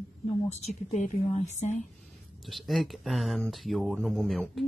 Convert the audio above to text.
No more stupid baby rice, eh? Just egg and your normal milk.